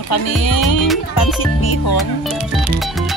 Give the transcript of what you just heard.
Kaming pansit bihon.